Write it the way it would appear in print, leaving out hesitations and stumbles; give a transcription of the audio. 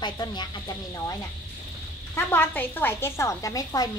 ไปต้นเนี้ยอาจจะมีน้อยเนี่ย ถ้าบอนสวยๆเกสรจะไม่ค่อยมี